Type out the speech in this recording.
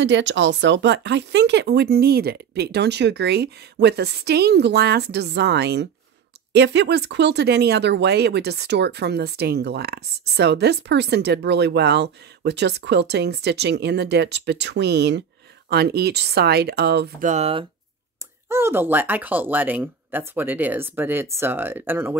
The ditch also, but I think it would need it. Don't you agree? With a stained glass design, if it was quilted any other way, it would distort from the stained glass. So this person did really well with just quilting, stitching in the ditch between on each side of the, I call it leading. That's what it is, but it's, I don't know.